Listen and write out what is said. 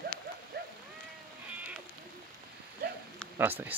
Asta e.